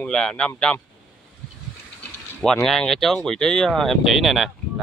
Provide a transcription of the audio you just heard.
Là 500. Hoành ngang cái chớn vị trí em chỉ này nè.